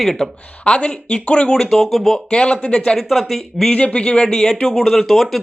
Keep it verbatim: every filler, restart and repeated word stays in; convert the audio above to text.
കിട്ടും. അതിൽ ഇക്കുറി കൂടി തോക്കുമ്പോൾ കേരളത്തിന്റെ ചരിത്രത്തിൽ ബി ജെ പിക്ക് വേണ്ടി ഏറ്റവും കൂടുതൽ തോറ്റ്.